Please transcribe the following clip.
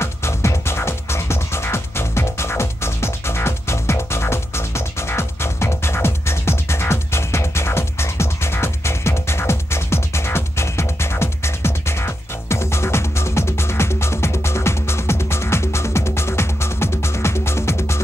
(no speech)